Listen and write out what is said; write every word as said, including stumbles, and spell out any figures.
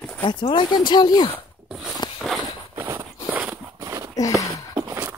That's all I can tell you.